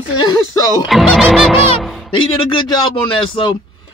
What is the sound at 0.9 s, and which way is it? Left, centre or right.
Music, centre.